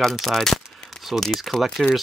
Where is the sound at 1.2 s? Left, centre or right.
Centre.